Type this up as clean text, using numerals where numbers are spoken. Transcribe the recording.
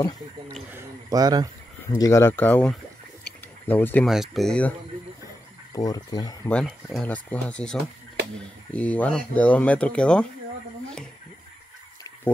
Para llegar a cabo la última despedida, porque bueno, las cosas así son. Y bueno, de 2 metros quedó.